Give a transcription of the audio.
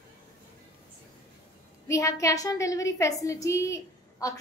We have cash on delivery facility.